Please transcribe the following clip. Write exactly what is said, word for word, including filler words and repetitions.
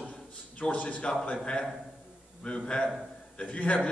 George C. Scott played Patton, movie Patton. If you haven't